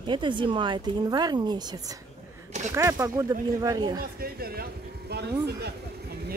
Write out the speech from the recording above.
Это зима, это январь месяц. Какая погода в январе?